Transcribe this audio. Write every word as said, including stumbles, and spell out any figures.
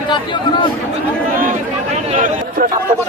জাতীয়করণ।